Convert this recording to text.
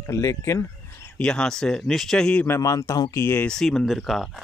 लेकिन यहाँ से निश्चय ही मैं मानता हूँ कि ये इसी मंदिर का।